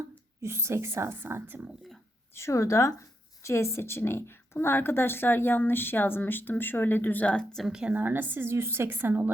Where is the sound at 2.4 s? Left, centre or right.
Left; by 7.7 s centre.